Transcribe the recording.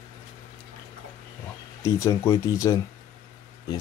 地震归地震，也。